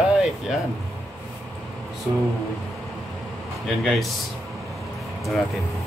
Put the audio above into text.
Alright, yan. So, yan guys. Ito natin.